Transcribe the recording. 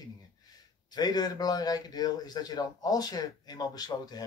Tweede belangrijke deel is dat je dan, als je eenmaal besloten hebt.